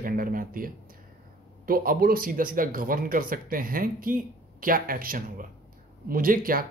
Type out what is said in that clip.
Under में आती है। तो अब वो लोग सीधा सीधा गवर्न कर सकते हैं कि क्या एक्शन होगा, मुझे क्या।